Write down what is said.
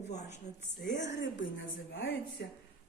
Уважно, це гриби називаються.